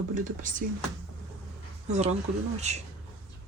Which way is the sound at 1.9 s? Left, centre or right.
Right.